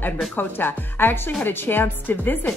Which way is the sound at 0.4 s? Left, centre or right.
Left.